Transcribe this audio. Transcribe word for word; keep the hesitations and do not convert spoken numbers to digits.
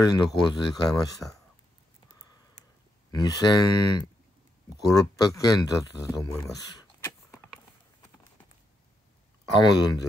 の香水で買いました。にせんごひゃく、ろっぴゃくえんだったと思います。アマゾンで。